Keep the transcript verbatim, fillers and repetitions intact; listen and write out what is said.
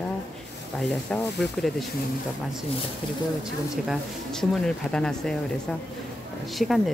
말려서 물 끓여 드시는 분도 많습니다. 그리고 지금 제가 주문을 받아놨어요. 그래서 시간 내.